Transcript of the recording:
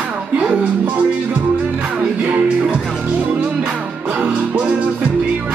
Yeah, party's going down. Yeah, shoot 'em down with a 50.